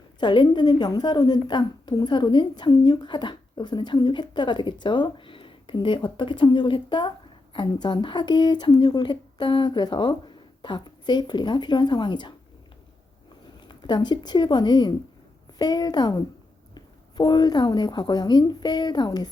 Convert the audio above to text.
자, land는 명사로는 땅, 동사로는 착륙하다. 여기서는 착륙했다가 되겠죠. 근데 어떻게 착륙을 했다? 안전하게 착륙을 했다. 그래서 답 safely가 필요한 상황이죠. 그 다음 17번은 fell down, fall down의 과거형인 fell down이.